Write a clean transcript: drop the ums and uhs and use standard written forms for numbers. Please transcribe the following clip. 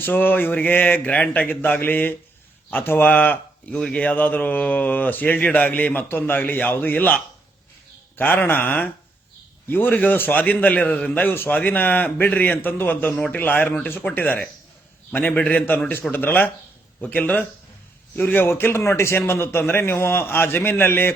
So ಇವರಿಗೆ grant ಆಗಿದ್ದಾಗಲಿ ಅಥವಾ ಇವರಿಗೆ ಯಾವುದಾದ್ರೂ ಸೇಲ್ ಡೀಡ್ ಆಗಲಿ ಮತ್ತೊಂದಾಗಲಿ ಯಾವುದೂ ಇಲ್ಲ. ಕಾರಣ, ಇವ್ರಿಗೆ ಸ್ವಾಧೀನದಲ್ಲಿರೋದ್ರಿಂದ ಇವ್ರು ಸ್ವಾಧೀನ ಬಿಡ್ರಿ ಅಂತಂದು ಒಂದು ಲಾಯರ್ ನೋಟಿಸ್ ಕೊಟ್ಟಿದ್ದಾರೆ. ಮನೆ ಬಿಡ್ರಿ ಅಂತ ನೋಟಿಸ್ ಕೊಟ್ಟಿದ್ರಲ್ಲ ವಕೀಲರು. ಇವರಿಗೆ ವಕೀಲರ ನೋಟಿಸ್ ಏನು ಬಂದಿತ್ತಂದ್ರೆ, ನೀವು ಆ ಜಮೀನಿನಲ್ಲಿ.